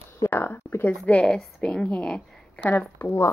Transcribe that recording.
here because this being here kind of blocks.